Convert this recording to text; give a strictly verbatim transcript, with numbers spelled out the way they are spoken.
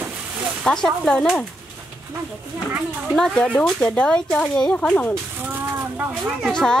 Cá sắp lên nữa. Nó chở đú chở đới cho gì khó nồng. Sao?